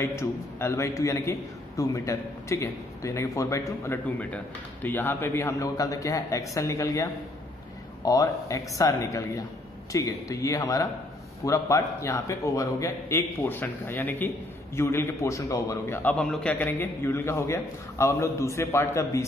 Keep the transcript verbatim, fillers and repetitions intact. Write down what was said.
Two L by two यानी कि to metre, ठीक है। तो यानी कि four by two मतलब टू मीटर। तो यहाँ पे भी हम लोगों का क्या है, एक्सएल निकल गया और एक्सआर निकल गया, ठीक है। तो ये हमारा पूरा पार्ट यहाँ पे ओवर हो गया एक पोर्शन का, यानी कि यूडीएल के पोर्शन का ओवर हो गया। अब हम लोग क्या करेंगे, यूडीएल का हो गया, अब हम लोग दूसरे पार्ट का बी।